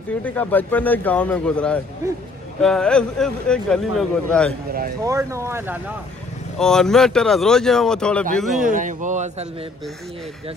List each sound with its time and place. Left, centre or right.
0.2 s speech: centre
5.0 s speech: centre
8.6 s speech: right